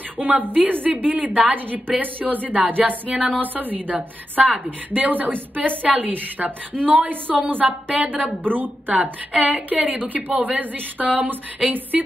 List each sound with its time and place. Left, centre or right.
0.2 s a woman's voice: right
3.1 s speech: right
3.3 s a woman's voice: right
8.9 s a woman's voice: right